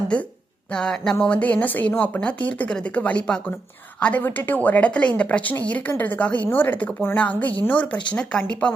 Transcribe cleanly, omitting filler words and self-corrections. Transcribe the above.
நம்ம வந்து என்ன செய்யணும் அப்படின்னா தீர்த்துக்கிறதுக்கு வழி பார்க்கணும். அதை விட்டுட்டு ஒரு இடத்துல இந்த பிரச்சனை இருக்குன்றதுக்காக இன்னொரு இடத்துக்கு போகணும்னா அங்கே இன்னொரு பிரச்சனை கண்டிப்பாக.